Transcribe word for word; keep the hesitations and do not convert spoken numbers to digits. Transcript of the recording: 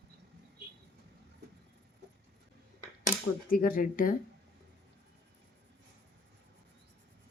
కొద్దిగా రెడ్.